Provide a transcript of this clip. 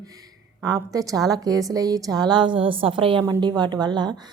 ఆపితే చాలా కేసులు అయ్యి చాలా సఫర్ అయ్యామండి వాటి వల్ల.